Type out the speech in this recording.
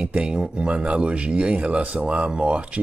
Tem uma analogia em relação à morte.